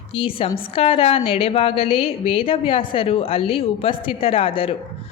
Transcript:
ಈ ಸಂಸ್ಕಾರ ನಡೆವಾಗಲೇ ವೇದವ್ಯಾಸರು ಅಲ್ಲಿ ಉಪಸ್ಥಿತರಾದರು.